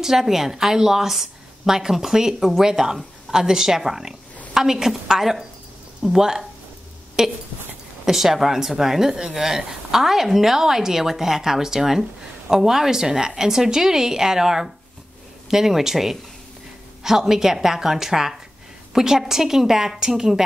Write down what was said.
It up again. I lost my complete rhythm of the chevroning. I mean, I don't, what, it, the chevrons were going, I have no idea what the heck I was doing or why I was doing that. And so Judy at our knitting retreat helped me get back on track. We kept tinking back.